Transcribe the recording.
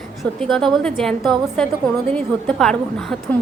সত্যি কথা বলতে জ্যান্ত অবস্থায় তো কোনোদিনই ধরতে পারবো না, তো।